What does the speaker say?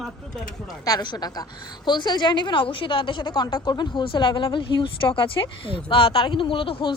মাত্র 1300 টাকা। 1300 টাকা। হোলসেল যারা নেবেন অবশ্যই তাদের সাথে কন্ট্যাক্ট করবেন। Wholesale available huge stock আছে। তারা কিন্তু মূলত।